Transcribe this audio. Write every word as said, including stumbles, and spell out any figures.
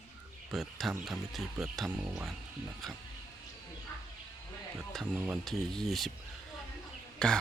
เปิดถ้ำทำพิธีเปิดถ้ำเมื่อวานนะครับ เปิดถ้ำเมื่อวันที่ ยี่สิบเก้า